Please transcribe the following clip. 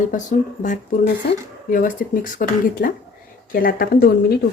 पासून भात पूर्ण असा व्यवस्थित मिक्स करून घेतला. याला आता आपण 2 मिनिट.